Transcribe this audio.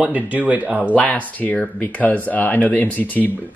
Wanting to do it last here because I know the MCT